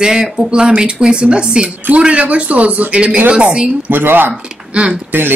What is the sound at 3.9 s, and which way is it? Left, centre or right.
Speech, right.